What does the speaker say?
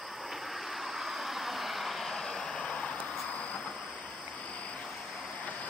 (no speech)